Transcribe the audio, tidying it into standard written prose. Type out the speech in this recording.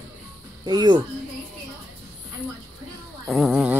Hey, you.